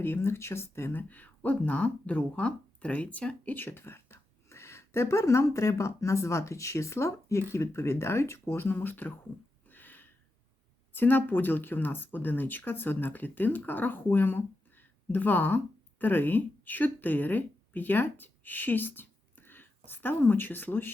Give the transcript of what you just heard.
Рівних частини: одна, друга, третя і четверта. Тепер нам треба назвати числа, які відповідають кожному штриху. Ціна поділки у нас одиничка, це одна клітинка. Рахуємо. 2, 3, 4, 5, 6. Ставимо число.